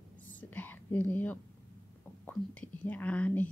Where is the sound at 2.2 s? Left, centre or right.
Centre.